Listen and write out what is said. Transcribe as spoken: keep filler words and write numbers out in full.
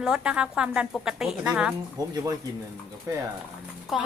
ลดนะคะ ความดันปกตินะคะ ผมผมจะบ่กินอันกาแฟอัน ของ